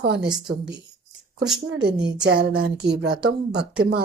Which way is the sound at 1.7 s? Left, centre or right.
Right.